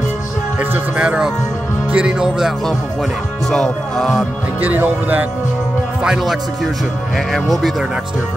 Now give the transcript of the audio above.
It's just a matter of getting over that hump of winning. So, and getting over that final execution, and we'll be there next year.